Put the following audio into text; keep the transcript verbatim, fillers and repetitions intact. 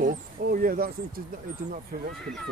Oh yeah, that's it. Did not, it did not for what's called.